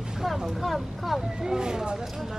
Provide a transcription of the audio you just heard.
Come, come, come.